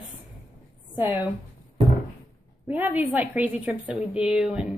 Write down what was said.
So we have these like crazy trips that we do, and